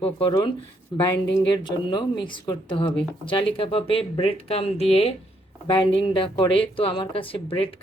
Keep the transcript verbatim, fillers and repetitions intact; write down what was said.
উপকরণ বাইন্ডিংয়ের জন্য মিক্স করতে হবে। জালি কাবাবে ব্রেড ক্রাম দিয়ে বাইন্ডিংটা করে, তো আমার কাছে ব্রেড।